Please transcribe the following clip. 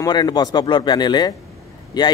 And bus coupler panel है। या।